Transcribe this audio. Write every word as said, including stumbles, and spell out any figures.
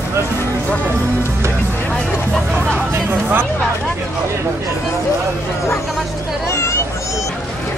Masz cztery?